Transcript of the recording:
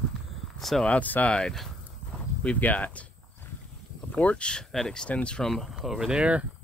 So outside, we've got a porch that extends from over there.